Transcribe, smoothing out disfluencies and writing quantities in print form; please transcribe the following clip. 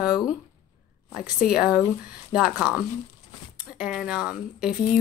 like co.com. And if you